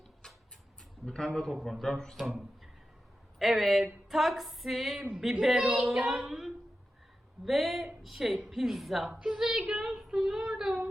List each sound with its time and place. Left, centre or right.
1.0 s a man's voice: centre
1.5 s a woman's voice: centre
10.2 s a woman's voice: centre